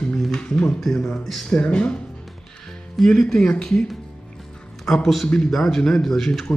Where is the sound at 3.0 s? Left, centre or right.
Centre.